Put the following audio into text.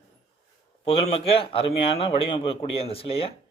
புகழ்மிக்க அருமையான வடிவமைக்கக்கூடிய இந்த சிலையை.